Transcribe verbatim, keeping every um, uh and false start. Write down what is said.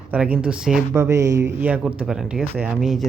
তারা কিন্তু সেফভাবে এই ইয়া করতে পারেন, ঠিক আছে? আমি যে।